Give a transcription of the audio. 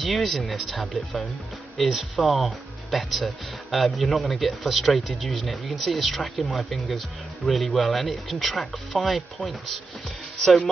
Using this tablet phone is far better. You're not going to get frustrated using it. You can see it's tracking my fingers really well, and it can track 5 points. So.